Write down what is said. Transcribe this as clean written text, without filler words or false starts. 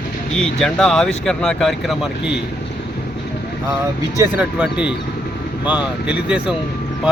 ఈ జెండా ఆవిష్కరణ కార్యక్రమానికి విచ్చేసినటువంటి మా తెలుగుదేశం.